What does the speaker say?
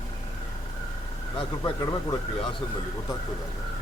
4 ರೂಪಾಯಿ ಕಡಿಮೆ ಕೊಡಕ್ಕೆ ಹೇಳಿ ಹಾಸನದಲ್ಲಿ, ಗೊತ್ತಾಗ್ತದೆ ಆಗ.